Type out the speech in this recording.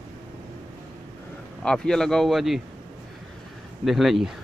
आफिया लगा हुआ जी, देख लें जी।